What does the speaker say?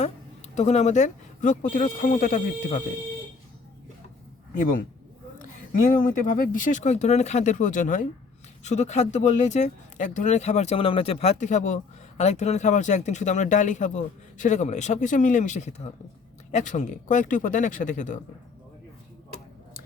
তখন আমাদের রোগ প্রতিরোধ ক্ষমতাটা বৃদ্ধি পাবে। এবং নিয়মিতভাবে বিশেষ কয়েক ধরনের খাদ্যের প্রয়োজন হয়। শুধু খাদ্য বললে যে এক ধরনের খাবার, যেমন আমরা যে ভাতই খাবো, আরেক ধরনের খাবার যে একদিন শুধু আমরা ডালই খাবো, সেরকম নয়। সব কিছু মিলেমিশে খেতে হবে, একসঙ্গে কয়েকটি উপাদান একসাথে খেতে হবে।